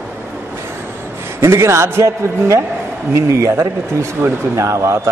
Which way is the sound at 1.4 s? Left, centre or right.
Right.